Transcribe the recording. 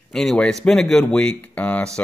Anyway, it's been a good week. So.